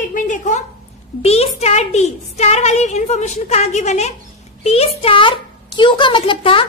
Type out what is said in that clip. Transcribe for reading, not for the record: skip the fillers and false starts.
Statement देखो, B star D, star वाली information कहाँ गिवन है? P star Q का मतलब था।